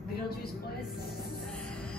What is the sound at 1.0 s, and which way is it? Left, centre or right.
Music, left.